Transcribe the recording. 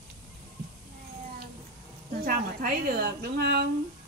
Làm sao mà thấy được, đúng không?